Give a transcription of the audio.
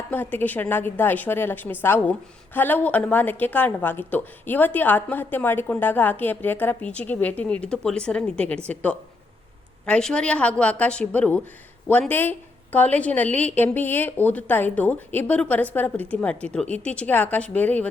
ಆತ್ಮಹತ್ಯೆಗೆ ಶರಣಾಗಿದ್ದ ಐಶ್ವರ್ಯ ಲಕ್ಷ್ಮಿ ಸಾವು ಹಲವು ಅನುಮಾನಕ್ಕೆ ಕಾರಣವಾಗಿತ್ತು. ಯುವತಿ ಆತ್ಮಹತ್ಯೆ ಮಾಡಿಕೊಂಡಾಗ ಆಕೆಯ ಪ್ರಿಯಕರ ಪಿಜಿಗೆ ಭೇಟಿ ನೀಡಿದ್ದು ಪೊಲೀಸರ ನಿದ್ದೆಗೆಡಿಸಿತ್ತು. ಐಶ್ವರ್ಯ ಹಾಗೂ ಆಕಾಶ್ ಇಬ್ಬರು ಒಂದೇ ಕಾಲೇಜಿನಲ್ಲಿ ಎಂಬಿಎ ಓದುತ್ತಾ ಇದ್ದು, ಇಬ್ಬರು ಪರಸ್ಪರ ಪ್ರೀತಿ ಮಾಡ್ತಿದ್ರು. ಇತ್ತೀಚೆಗೆ ಆಕಾಶ್ ಬೇರೆ ಯುವತಿ.